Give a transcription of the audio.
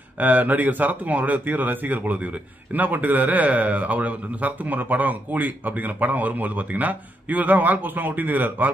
நடிகர் சரத்குமாரோட தீவிர ரசிகர் பொழுது இவர் என்ன பண்ணிட்டுக்கிறாரு, அவர் சரத்குமார் படம் கூலி அப்படிங்கிற படம் வரும்போது பார்த்தீங்கன்னா இவர் தான் வால் போஸ்ட்லாம் ஒட்டிருக்கிறார். வால்.